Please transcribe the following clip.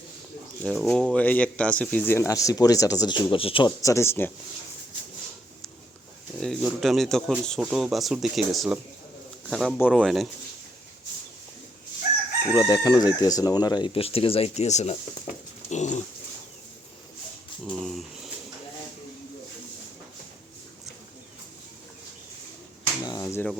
ও এই একটা আছে ফিজিয়ান, আসছি পরে চাটাচাটি শুরু করছে, শর্ট চাটিস না। এই গরুটা আমি তখন ছোট বাছুর দেখে গেছিলাম, খারাপ বড় হয় নাই, পুরো দেখানো যাইতেছে না, ওনারা এই পেশ থেকে যাইতেছে না। না যেরকম।